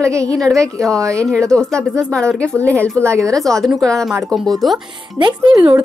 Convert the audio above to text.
ಈ ನಡುವೆ ಏನು ಹೇಳೋದು, ಹೊಸ ಬಿಸ್ನೆಸ್ ಮಾಡೋರಿಗೆ ಫುಲ್ ಹೆಲ್ಪ್ಫುಲ್ ಆಗಿದ್ದಾರೆ. ಸೊ ಅದನ್ನು ಕೂಡ ಮಾಡ್ಕೊಬೋದು. ನೆಕ್ಸ್ಟ್ ನೀವು ನೋಡ್ತಾ